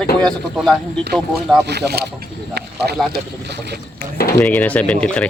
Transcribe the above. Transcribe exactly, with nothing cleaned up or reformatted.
Kuya, sa totoo lang, hindi to po hinabol dyan makapagbili na. Para lang tayo binigyan ng pagdating. Binigyan ng seventy-three.